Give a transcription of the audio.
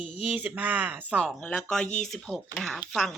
25 2 แล้วก็ 26 นะคะ ฟัง